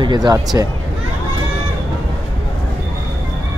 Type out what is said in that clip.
থেকে যাচ্ছে।